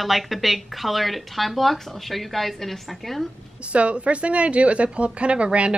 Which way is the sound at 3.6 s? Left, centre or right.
Right.